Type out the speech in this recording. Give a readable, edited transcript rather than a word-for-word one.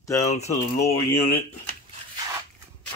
Down to the lower unit.